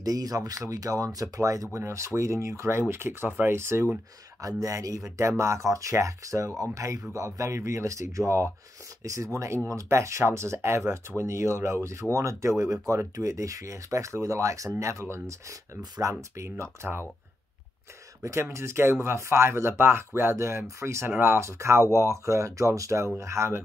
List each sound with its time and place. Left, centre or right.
0.0 s speech: right
4.4 s speech: right
12.8 s speech: right
16.8 s speech: right
18.2 s speech: right
20.3 s speech: right